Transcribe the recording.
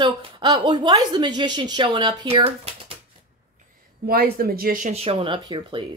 So, why is the Magician showing up here? Why is the Magician showing up here, please?